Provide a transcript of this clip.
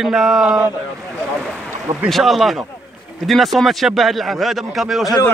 لنا ان شاء الله يدينا صومات شابه هذا العام. وهذا من كاميرو.